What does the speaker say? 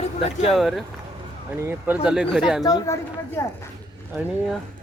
धक्क्यावर आणि परत चाललोय घरी आम्ही. आणि.